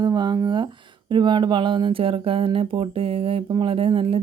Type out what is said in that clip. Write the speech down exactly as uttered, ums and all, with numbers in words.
വാങ്ങുക, ഒരുപാട് വളമൊന്നും ചേർക്കാതെ തന്നെ പോട്ട് ചെയ്യുക. ഇപ്പം വളരെ നല്ല.